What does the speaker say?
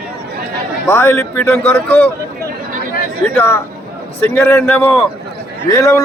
బాయిలు ఇప్పించడం కొరకు ఇట సింగరేణేమో వేలంలో.